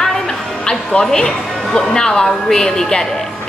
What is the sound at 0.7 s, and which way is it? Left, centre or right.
A woman's voice, centre.